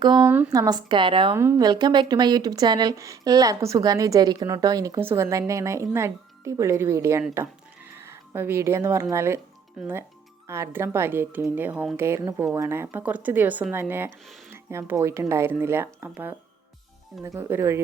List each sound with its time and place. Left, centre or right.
0.3 s speech: centre
10.4 s speech: centre